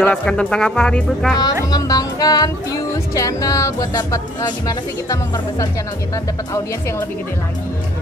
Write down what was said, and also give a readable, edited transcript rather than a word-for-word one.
Jelaskan tentang apa hari itu, Kak? Mengembangkan views channel buat dapat gimana sih kita memperbesar channel kita, dapat audiens yang lebih gede lagi.